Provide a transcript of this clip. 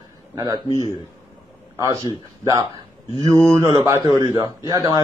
Na dati mi yere. Arki, dan yu no lobi a tori dan. Ya, dan.